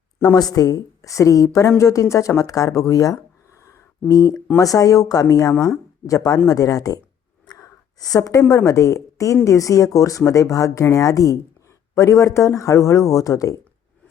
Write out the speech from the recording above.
नमस्ते. श्री परमज्योतींचा चमत्कार बघूया. मी मसायो कामियामा, जपानमध्ये राहते. सप्टेंबरमध्ये 3 दिवसीय कोर्समध्ये भाग घेण्याआधी परिवर्तन हळूहळू होत होते.